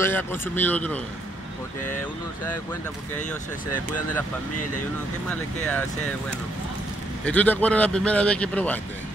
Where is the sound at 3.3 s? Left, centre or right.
Left.